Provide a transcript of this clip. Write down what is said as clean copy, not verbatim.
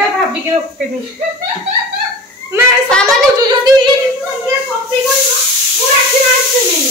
ଭାବିକି ରଖିଥିଲି ନା, ସତ କହୁଛୁ, ଯଦି ଇଏ ଜିନିଷ କପି କରିବ, ମୁଁ ରାକ୍ଷୀ ଆସିନି।